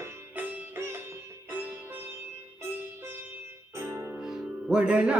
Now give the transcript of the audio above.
ಒಡಲ.